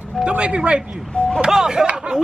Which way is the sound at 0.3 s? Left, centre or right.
Right.